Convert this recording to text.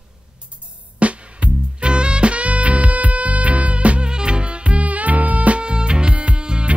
(no speech)